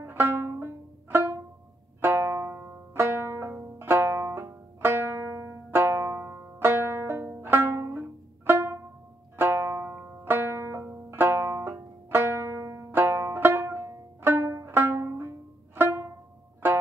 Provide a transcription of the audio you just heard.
(no speech)